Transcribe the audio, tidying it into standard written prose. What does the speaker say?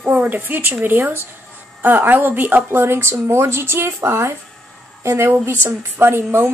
Forward to future videos. I will be uploading some more GTA 5, and there will be some funny moments.